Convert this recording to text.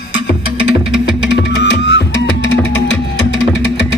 (no speech)